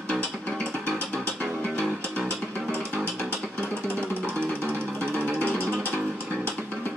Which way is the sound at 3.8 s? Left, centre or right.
Right.